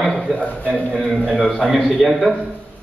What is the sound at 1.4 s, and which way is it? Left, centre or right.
Speech, centre.